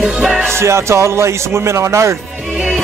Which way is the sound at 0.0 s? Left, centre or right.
Centre.